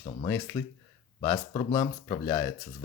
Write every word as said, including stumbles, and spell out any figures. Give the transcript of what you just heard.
Мислить, без проблем справляється з.